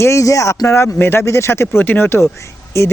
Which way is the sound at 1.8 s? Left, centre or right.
Left.